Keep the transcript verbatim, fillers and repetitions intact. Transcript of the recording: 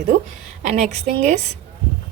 And next thing is.